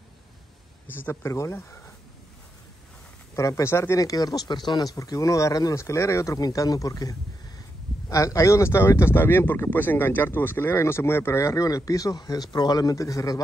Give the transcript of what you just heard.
Es esta pergola. Para empezar tienen que haber dos personas, porque uno agarrando la escalera y otro pintando, porque ahí donde está ahorita está bien, porque puedes enganchar tu escalera y no se mueve, pero ahí arriba en el piso es probablemente que se resbale.